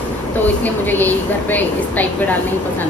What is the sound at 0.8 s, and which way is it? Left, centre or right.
A woman's voice, centre.